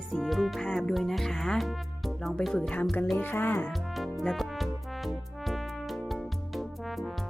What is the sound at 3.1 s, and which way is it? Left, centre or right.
Speech, left.